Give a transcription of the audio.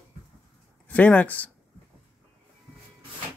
Phoenix.